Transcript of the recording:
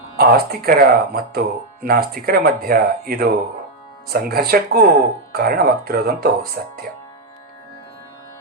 ಆಸ್ತಿಕರ ಮತ್ತು ನಾಸ್ತಿಕರ ಮಧ್ಯ ಇದು ಸಂಘರ್ಷಕ್ಕೂ ಕಾರಣವಾಗ್ತಿರೋದಂತೂ ಸತ್ಯ.